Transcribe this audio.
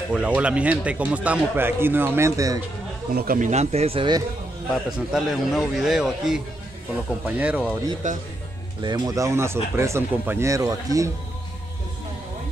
Hola, hola mi gente, ¿cómo estamos? Pues aquí nuevamente con los Caminantes SB para presentarles un nuevo video aquí con los compañeros. Ahorita le hemos dado una sorpresa a un compañero aquí.